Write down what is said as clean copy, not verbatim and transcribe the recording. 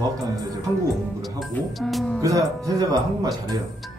어학당에서 이제 한국어 공부를 하고 그래서 先生가 한국말 잘해요.